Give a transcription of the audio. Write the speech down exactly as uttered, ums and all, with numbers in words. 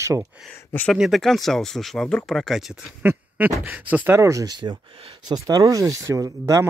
Но чтоб не до конца услышал, а вдруг прокатит. С осторожностью. С осторожностью дама.